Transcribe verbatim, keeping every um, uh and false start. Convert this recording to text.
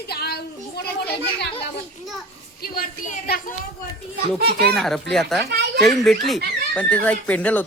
श्लोकची चैन हरपली आता. चैन भेटली, पण त्याचा एक पेंडल होता.